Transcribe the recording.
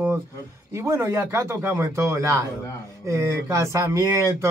Y bueno, y acá tocamos en todos lados. Casamiento.